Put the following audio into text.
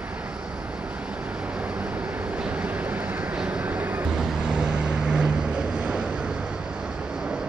(no speech)